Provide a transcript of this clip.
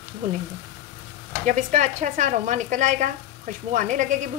भूनेंगे। जब इसका अच्छा सा अरोमा निकल आएगा, खुशबू आने लगेगी।